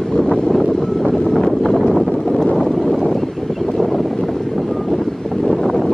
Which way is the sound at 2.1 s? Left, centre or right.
Centre.